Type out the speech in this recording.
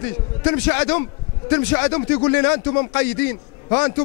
تنمشي عندهم تيقول لنا أنتم مقيدين، ها أنتم.